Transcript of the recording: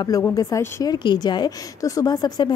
आप लोगों के साथ शेयर की जाए। तो सुबह सबसे